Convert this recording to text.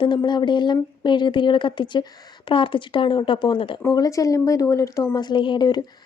നമ്മൾ അവിടെയെല്ലാം മെഴുകുതിരികൾ കത്തിച്ച് പ്രാർത്ഥിച്ചിട്ടാണ് കേട്ടോ പോകുന്നത്. മുകളിൽ ചെല്ലുമ്പോൾ ഇതുപോലൊരു തോമസ് ശ്ലീഹയുടെ ഒരു